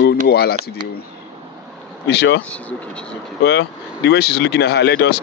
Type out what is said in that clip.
No wahala today. You sure? She's okay. She's okay. Well, the way she's looking at her, let us.